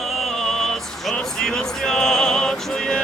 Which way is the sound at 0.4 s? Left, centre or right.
Centre.